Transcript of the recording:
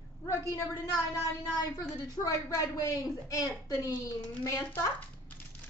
Rookie number to 999 for the Detroit Red Wings, Anthony Mantha.